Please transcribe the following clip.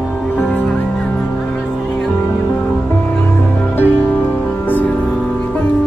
(no speech)